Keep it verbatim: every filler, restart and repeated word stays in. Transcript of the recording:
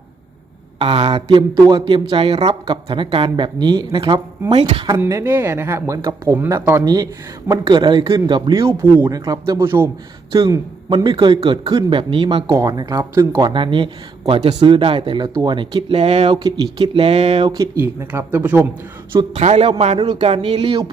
อ่าเตรียมตัวเตรียมใจรับกับสถานการณ์แบบนี้นะครับ ไม่ทันแน่ๆนะฮะเหมือนกับผมนะตอนนี้มันเกิดอะไรขึ้นกับลิเวอร์พูลนะครับท่านผู้ชม ซึ่งมันไม่เคยเกิดขึ้นแบบนี้มาก่อนนะครับ ซึ่งก่อนหน้านี้กว่าจะซื้อได้แต่ละตัวเนี่ยคิดแล้วคิดอีกคิดแล้วคิดอีกนะครับท่านผู้ชม สุดท้ายแล้วมาฤดูกาลนี้ลิเวอร์